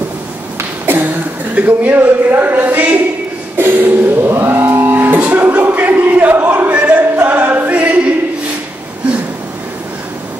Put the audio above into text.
Tengo miedo de quedarme así. Yo no quería volver a estar así.